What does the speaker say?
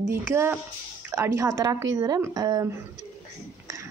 දිග අඩි 4ක් විතර.